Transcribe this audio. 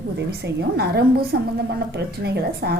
உதவி செய்யும். நரம்பு சம்பந்தமான பிரச்சனைகளை.